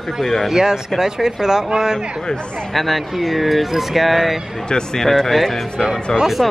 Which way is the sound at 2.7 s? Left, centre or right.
Centre.